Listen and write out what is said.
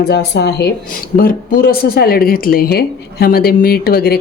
माझा असा आहे, भरपूर असं सॅलड घेतलं आहे हे. ह्यामध्ये मीठ वगैरे.